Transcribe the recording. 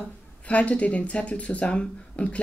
Faltete den Zettel zusammen und